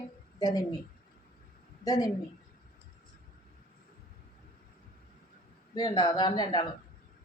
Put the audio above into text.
ഇതാ നിമ്മി, ഇതാ നിമ്മി. ഇത് കണ്ടോ? അതാണ് രണ്ടാളും.